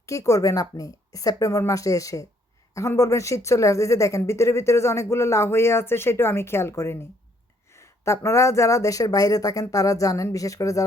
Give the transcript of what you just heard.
কি করবেন আপনি সেপ্টেম্বর মাসে এসে? এখন বলবেন শীত চলে আসছে। এই যে দেখেন ভিতরে ভিতরে যে অনেকগুলো লাউ হয়ে আছে, সেটাও আমি খেয়াল করিনি। তা আপনারা যারা দেশের বাইরে থাকেন তারা জানেন, বিশেষ করে যারা।